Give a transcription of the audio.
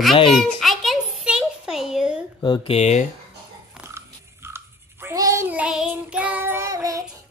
Nice. I can sing for you. Okay. Rain, rain, go away.